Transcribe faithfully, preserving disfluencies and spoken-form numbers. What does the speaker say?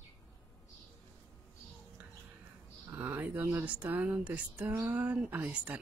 Ay, ¿dónde están? ¿Dónde están? Ahí están.